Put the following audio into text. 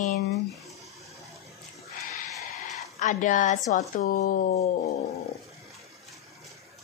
Ada suatu.